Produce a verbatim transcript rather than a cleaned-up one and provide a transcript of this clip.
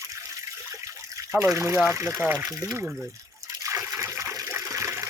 हलवायचं म्हणजे आतलं काय असेल ते निघून जाईल.